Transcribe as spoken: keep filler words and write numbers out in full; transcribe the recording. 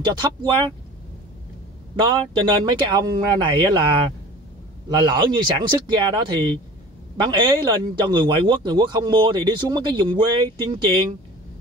Cho thấp quá đó, cho nên mấy cái ông này là là lỡ như sản xuất ra đó thì bán ế lên cho người ngoại quốc, người quốc không mua thì đi xuống mấy cái vùng quê tuyên truyền.